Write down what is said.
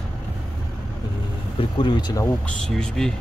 Прикуриватель, AUX, USB.